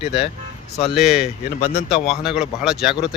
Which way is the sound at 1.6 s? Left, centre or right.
Left.